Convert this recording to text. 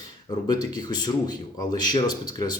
робити якихось рухів. Але ще раз підкреслюю,